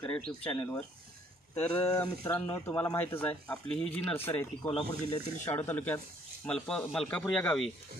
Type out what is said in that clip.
YouTube चॅनलवर. तर मित्रांनो, तुम्हाला माहीतच आहे, आपली ही जी नर्सरी आहे ती कोल्हापूर जिल्ह्यातील शाडू तालुक्यात मलकापूर या गावी.